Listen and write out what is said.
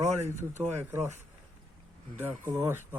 І тут то якраз де колгоспна.